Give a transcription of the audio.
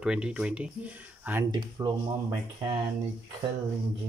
2020 and diploma mechanical engineering.